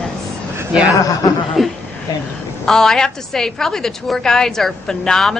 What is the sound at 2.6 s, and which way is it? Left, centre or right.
Speech, centre.